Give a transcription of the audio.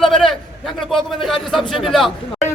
വരെ ഞങ്ങൾ പോകുമെന്ന കാര്യം സംശയമില്ല.